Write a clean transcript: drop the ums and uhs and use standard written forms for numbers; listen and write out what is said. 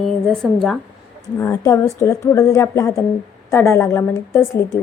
जर समजा त्या वस्तूला थोडं जरी आपल्या हाताने तडा लागला, म्हणजे टचली ती.